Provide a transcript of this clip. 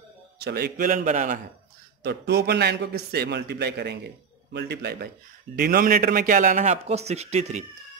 चलो इक्विवेलेंट बनाना है तो 2/9 को किससे मल्टीप्लाई करेंगे, multiply by denominator में क्या लाना है आपको 63।